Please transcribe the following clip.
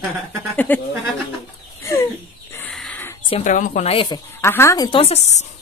Siempre vamos con la F. Ajá, entonces.